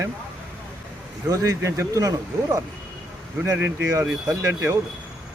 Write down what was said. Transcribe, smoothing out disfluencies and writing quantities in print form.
ఈరోజు నేను చెప్తున్నాను, ఎవరు ఆమె? జూనియర్ ఎన్టీఆర్ తల్లి అంటే ఎవరు?